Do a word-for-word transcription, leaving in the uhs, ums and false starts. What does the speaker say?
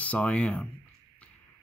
Cyan.